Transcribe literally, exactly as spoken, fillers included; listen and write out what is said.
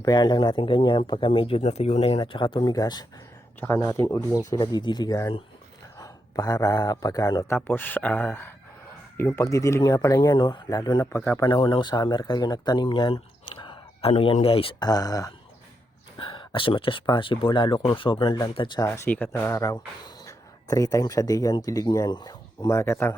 Bayaan lang natin ganyan. Pagka medyo natuyo na yan at saka tumigas, tsaka natin uli yan sila didiligan para pagkano. Tapos, ah, yung pagdidilig nga pala niya, no, lalo na pagka panahon ng summer kayo nagtanim niyan, ano yan guys, ah, as much as possible, lalo kung sobrang lantad sa sikat ng araw, three times a day yan dilig niyan. Umaga, tanghali.